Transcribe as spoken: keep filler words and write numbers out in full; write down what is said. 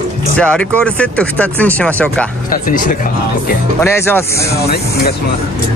じゃあアルコールセットふたつにしましょうか。ふたつにしようか。オッケー。お願いします。はい、お願いします。